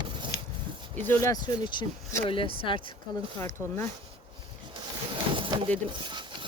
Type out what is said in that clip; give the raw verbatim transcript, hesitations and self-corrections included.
İzolasyon için böyle sert kalın kartonlar. Ben dedim.